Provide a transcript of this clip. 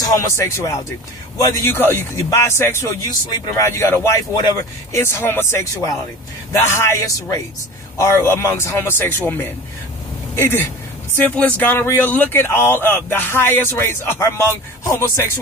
Homosexuality. Whether you call you bisexual, you sleeping around, you got a wife or whatever, it's homosexuality. The highest rates are amongst homosexual men. Syphilis, gonorrhea, look it all up. The highest rates are among homosexual.